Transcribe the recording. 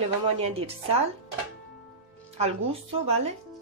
Le vamos a añadir sal al gusto, ¿vale?